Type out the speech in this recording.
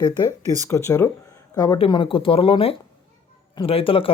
అయితే తీసుకొచ్చారు. కాబట్టి మనకు త్వరలోనే రైతుల